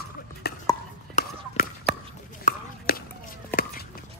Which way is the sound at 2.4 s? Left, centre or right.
Left.